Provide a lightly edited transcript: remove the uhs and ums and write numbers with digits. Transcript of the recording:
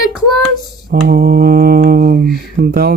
Close. Oh, that.